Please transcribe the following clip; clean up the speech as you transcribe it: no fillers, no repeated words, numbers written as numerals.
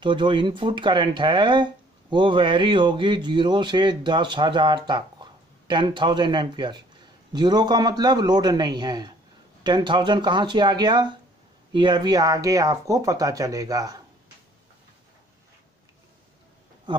तो जो input current है वो वेरी होगी 0 से 10,000 तक, 10,000 एम्पियर। 0 का मतलब लोड नहीं है, 10,000 कहाँ से आ गया ये अभी आगे आपको पता चलेगा।